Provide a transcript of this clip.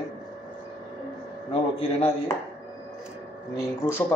No lo quiere nadie, ni incluso.